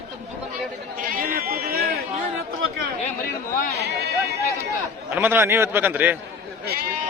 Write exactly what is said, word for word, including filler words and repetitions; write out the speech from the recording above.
ಹನುಮಂತಣ್ಣ, ನೀವು ಎತ್ಬೇಕಂತ್ರಿ.